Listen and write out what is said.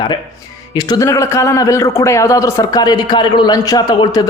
ಇಷ್ಟು ದಿನಗಳ ಕಾಲ ನಾವೆಲ್ಲರೂ ಕೂಡ ಯಾವುದಾದ್ರೂ ಸರ್ಕಾರಿ ಅಧಿಕಾರಿಗಳು ಲಂಚ ತಗೊಳ್ತಿದ್ರೆ.